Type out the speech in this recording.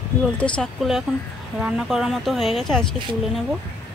ললতে শাকগুলো এখন রান্না করার মতো হয়ে গেছে, আজকে তুলে নেব।